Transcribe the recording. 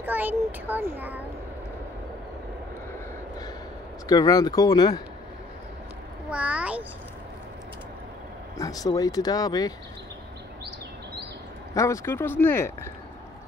Going tunnel. Let's go round the corner. Why? That's the way to Derby. That was good, wasn't it?